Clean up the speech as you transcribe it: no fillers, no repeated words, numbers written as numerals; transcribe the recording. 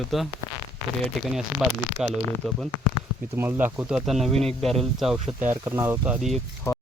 होतं तर या ठिकाणी असं बादलीत कालवलं होतं आपण. मी तुम्हाला दाखवतो. आता नवीन एक बॅरेलचं औषध तयार करणार होतो. आधी एक.